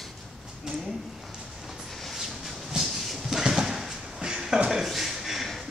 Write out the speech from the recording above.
(no speech)